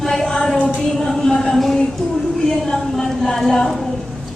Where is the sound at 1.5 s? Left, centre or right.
Centre.